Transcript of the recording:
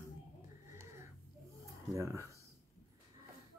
Ya.